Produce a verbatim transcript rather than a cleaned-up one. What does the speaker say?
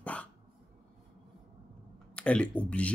Pas. Elle est obligée.